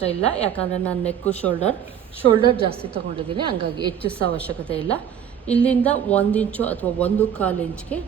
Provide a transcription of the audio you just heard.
ಇಲ್ಲ, ಯಾಕಂದರೆ ನಾನು ನೆಕ್ಕು ಶೋಲ್ಡರ್ ಜಾಸ್ತಿ ತೊಗೊಂಡಿದ್ದೀನಿ, ಹಂಗಾಗಿ ಹೆಚ್ಚಿಸೋ ಅವಶ್ಯಕತೆ ಇಲ್ಲ. ಇಲ್ಲಿಂದ 1 ಇಂಚು ಅಥವಾ 1.25 ಇಂಚ್ಗೆ.